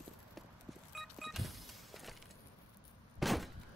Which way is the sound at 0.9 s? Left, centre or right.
Centre.